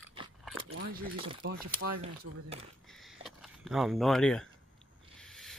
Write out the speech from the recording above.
Why is there just a bunch of flag ants over there? I have no idea.